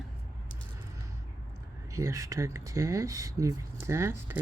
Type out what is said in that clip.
Jeszcze gdzieś, nie widzę. Z tej